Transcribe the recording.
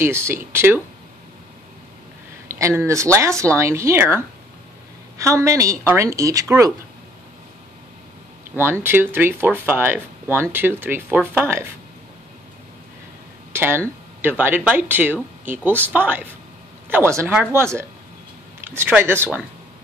Do you see? 2. And in this last line here, how many are in each group? 1, 2, 3, 4, 5. 1, 2, 3, 4, 5. 10 divided by 2 equals 5. That wasn't hard, was it? Let's try this one.